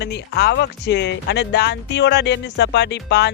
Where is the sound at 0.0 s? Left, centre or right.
Left.